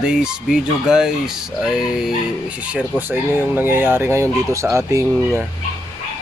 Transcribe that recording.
Today's video guys ay i-share ko sa inyo yung nangyayari ngayon dito sa ating